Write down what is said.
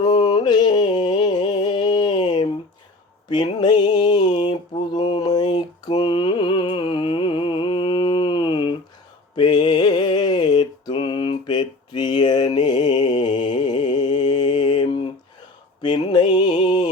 பின்னை புதுமைக்கும் பேத்தும் பெற்றியனே. பின்னை.